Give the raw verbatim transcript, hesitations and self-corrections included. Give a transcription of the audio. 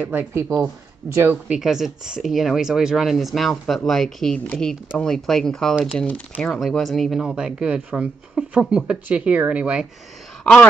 Like people joke because it's, you know, he's always running his mouth, but like he, he only played in college and apparently wasn't even all that good from, from what you hear anyway. All right.